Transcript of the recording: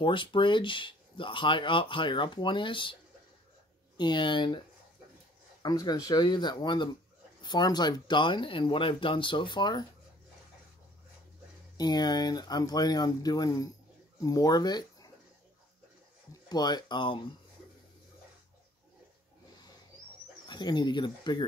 Horsebridge, the higher up one is. And I'm just going to show you that one of the farms I've done and what I've done so far. And I'm planning on doing more of it. But I think I need to get a bigger